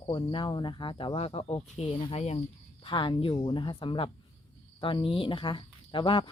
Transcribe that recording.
โคนเน่านะคะ แต่ว่าก็โอเคนะคะ ยังผ่านอยู่นะคะสำหรับ ตอนนี้นะคะ แต่ว่า